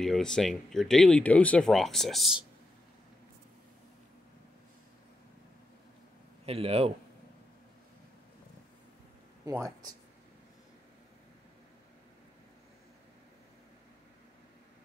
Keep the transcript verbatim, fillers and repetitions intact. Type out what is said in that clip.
Videos saying, your daily dose of Roxas. Hello. What?